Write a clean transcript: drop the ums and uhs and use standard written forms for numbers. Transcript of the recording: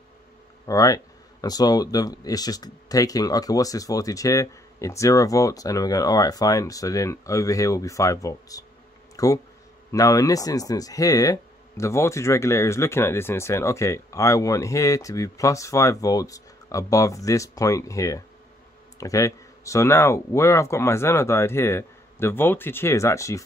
All right, and so it's just taking, okay, what's this voltage here? It's 0 volts, and then we're going, all right, fine. So then over here will be 5 volts. Cool. Now in this instance here, the voltage regulator is looking at this and it's saying, okay, I want here to be plus 5 volts above this point here. Okay, so now where I've got my Zener diode here, the voltage here is actually